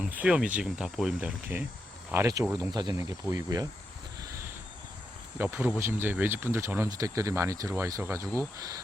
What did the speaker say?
수염이 지금 다 보입니다. 이렇게 아래쪽으로 농사 짓는 게 보이고요. 옆으로 보시면 이제 외집분들 전원주택들이 많이 들어와 있어 가지고.